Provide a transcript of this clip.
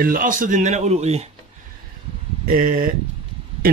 اللي أقصد ان أنا أقوله إيه؟